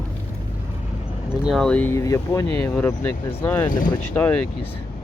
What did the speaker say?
Міняли її в Японії, виробник не знаю, не прочитаю якийсь.